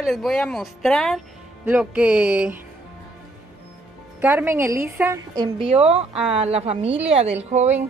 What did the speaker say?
Les voy a mostrar lo que Carmen Elisa envió a la familia del joven.